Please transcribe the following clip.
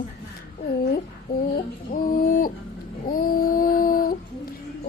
อูอูอูอู